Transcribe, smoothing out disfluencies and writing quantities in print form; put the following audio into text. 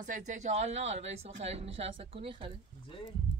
مثلا چه حال ناره ولی سو خرید نشسته کنی خرید. زی.